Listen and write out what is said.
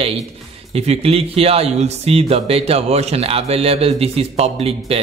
8. If you click here, you will see the beta version available. This is public beta.